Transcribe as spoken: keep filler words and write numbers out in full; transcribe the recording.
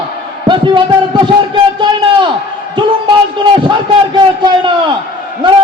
ফ্যাসিবাদের দোসরকে চাই না, জুলুমবাজ কোন সরকারকে চাই না।